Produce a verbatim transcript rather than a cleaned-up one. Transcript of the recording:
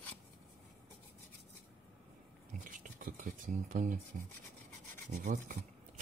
Что какая-то непонятная ватка.